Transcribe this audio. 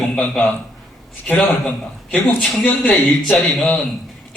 공간과 결합할 건가? 결국 청년들의 일자리는.